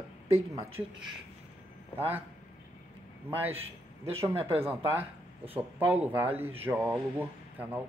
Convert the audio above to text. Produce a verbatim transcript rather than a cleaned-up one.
Pegmatitos, tá? Mas deixa eu me apresentar. Eu sou Paulo Vale, geólogo, canal.